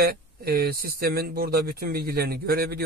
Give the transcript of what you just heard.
Sistemin burada bütün bilgilerini görebiliyoruz.